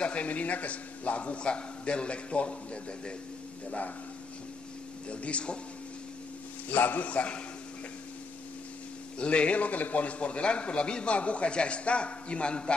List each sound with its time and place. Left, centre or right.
0.0 s a man's voice: left
5.1 s a man's voice: left
6.7 s a man's voice: left
9.2 s a man's voice: left